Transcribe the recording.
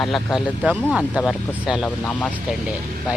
మళ్ళీ కలుద్దాము. అంతవరకు సెలవు. నమస్తే అండి. బాయ్.